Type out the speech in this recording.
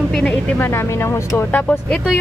Pinaitiman namin ng husto. Tapos, ito